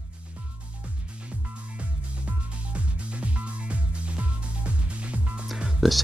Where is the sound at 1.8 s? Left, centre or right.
Right.